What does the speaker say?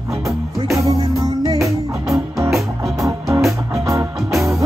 Free government money.